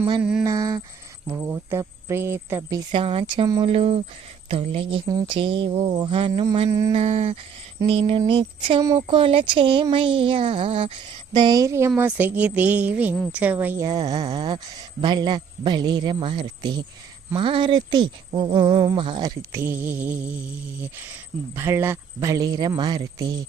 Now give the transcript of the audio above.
హనుమన్నా భూత ప్రేత పిశాచములు తొలగించే ఓ హనుమన్నా, నిన్ను నిత్యము కొలచేమయ్యా, ధైర్యమొసగి దీవించవయ్యా. బళ బళిర మారుతి మారుతి ఓ మారుతి, బళ బళిర మారుతి.